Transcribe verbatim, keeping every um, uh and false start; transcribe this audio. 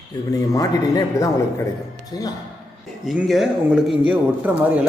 இப்போ நீங்கள் மாட்டிட்டீங்கன்னா இப்படி தான் உங்களுக்கு கிடைக்கும், சரிங்களா? இங்கே உங்களுக்கு இங்கே ஒட்டுற மாதிரி எல்லாம்.